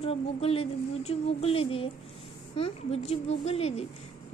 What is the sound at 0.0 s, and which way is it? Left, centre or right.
A woman's voice, left.